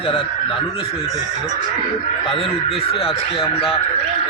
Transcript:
যারা নানুরে শহীদ হয়েছিল, তাদের উদ্দেশ্যে আজকে আমরা।